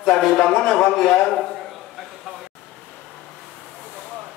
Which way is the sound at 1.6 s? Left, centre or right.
Centre.